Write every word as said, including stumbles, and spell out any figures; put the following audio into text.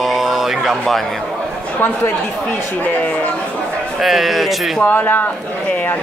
in campagna. Quanto è difficile seguire Eh, ci... scuola e